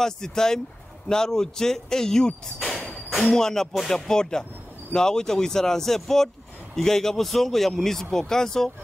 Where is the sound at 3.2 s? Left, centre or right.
Centre.